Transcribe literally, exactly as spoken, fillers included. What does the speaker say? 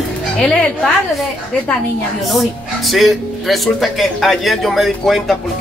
Él es el padre de, de esta niña biológica. Sí, resulta que ayer yo me di cuenta porque